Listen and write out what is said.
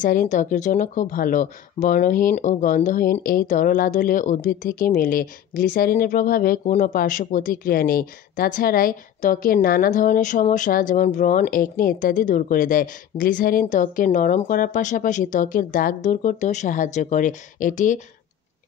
Glycerine ত্বকের জন্য খুব ভালো। বর্ণহীন ও গন্ধহীন এই তরল আদলে উদ্ভিদ থেকে মেলে। গ্লিসারিনের প্রভাবে কোনো পার্শ্ব প্রতিক্রিয়া নেই। তাছাড়াই ত্বকের নানা ধরনের সমস্যা যেমন ব্রণ, একনে ইত্যাদি দূর করে দেয়। গ্লিসারিন ত্বককে নরম করার পাশাপাশি ত্বকের দাগ দূর করতেও সাহায্য করে। এটি।